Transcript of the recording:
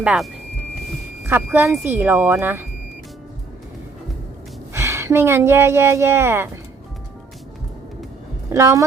แบบ ขับเคลื่อนสี่ล้อนะ ไม่งั้นแย่แย่แย่ เราเมื่อ